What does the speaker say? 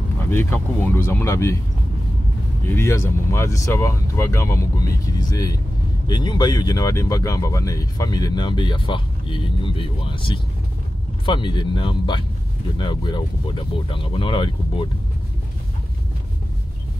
Abeekakubo ndowooza mulabye eriya zammwe mwazisaba, ntubagamba mugumiikirize. Ennyumba yiyo gye nabadde mbagamba banaye, famire enamba eyafa yeyo ennyumba eyo wansi, famire enamba yonna yagwerawo ku bodaboda nga bona bali ku boda.